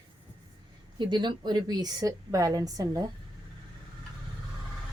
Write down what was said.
ഇതിലും ഒരു piece balance ഉണ്ട്.